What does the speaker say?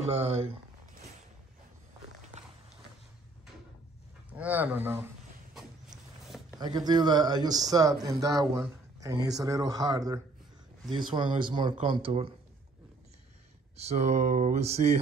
Like, I don't know. I could do that. I just sat in that one and it's a little harder. This one is more comfortable. So we'll see.